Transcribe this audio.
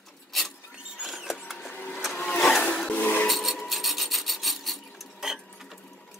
(no speech)